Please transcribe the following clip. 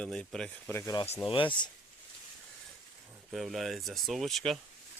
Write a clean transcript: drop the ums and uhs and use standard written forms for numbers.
Прекрасно весь. Появляється совочка.